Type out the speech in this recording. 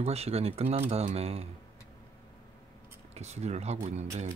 일과 시간이 끝난 다음에 이렇게 수리를 하고 있는데.